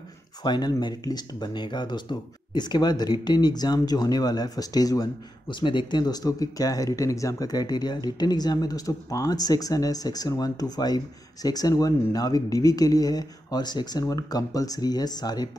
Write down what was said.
Final merit list बनेगा दोस्तों। इसके बाद रिटन एग्जाम जो होने वाला है फर्स्ट स्टेज 1, उसमें देखते हैं दोस्तों कि क्या है रिटन एग्जाम का criteria. Written exam में दोस्तों 5 सेक्शन है, section 1 to 5। Section 1 नाविक डीवी के लिए है और सेक्शन 1 कंपलसरी है सारे।